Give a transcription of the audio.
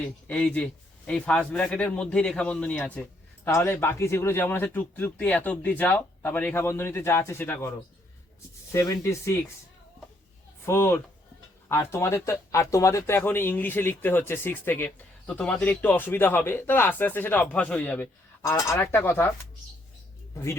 এই যে এই ফার্স্ট ব্র্যাকেটের মধ্যেই রেখাবন্ধনী আছে। তাহলে বাকি যেগুলো যেমন আছে টুকতে টুকতে এত অবধি যাও, তারপর রেখাবন্ধনীতে যা আছে সেটা করো। 76 4। আর তোমাদের তো এখন ইংলিশে লিখতে হচ্ছে 6 থেকে, তো তোমাদের একটু অসুবিধা হবে, তবে আস্তে আস্তে সেটা অভ্যাস হয়ে যাবে। আর আরেকটা কথা।